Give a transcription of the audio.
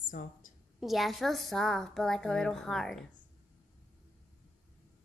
Soft. Yeah, it feels soft, but like a little hard.